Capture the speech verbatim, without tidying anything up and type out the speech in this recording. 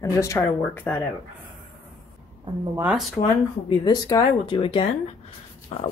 And just try to work that out. And the last one will be this guy, we'll do again. Uh,